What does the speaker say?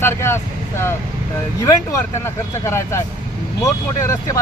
सारख्या इव्हेंटवर त्यांना खर्च करायचा आहे. मोठमोठे रस्ते.